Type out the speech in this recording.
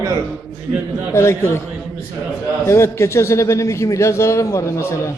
Elektrik. Evet, geçen sene benim 2 milyar zararım vardı mesela.